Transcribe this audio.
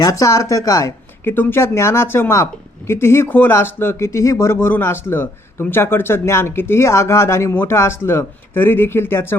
याचा अर्थ काय की तुमच्या ज्ञानाचं माप कितीही खोल असलं, कितीही भरभरून असलं, तुमच्याकडचं ज्ञान कितीही आघात आणि मोठं असलं तरी देखील त्याचं